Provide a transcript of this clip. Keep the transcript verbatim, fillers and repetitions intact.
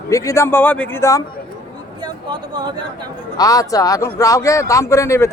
বিক্রি দাম বাবা, বিক্রি দাম? আচ্ছা, এখন গ্রাহকে দাম করে নেবে।